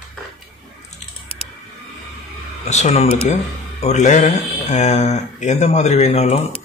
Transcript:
So நம்மளுக்கு ஒரு லேயரை எந்த மாதிரி வேணாலும்.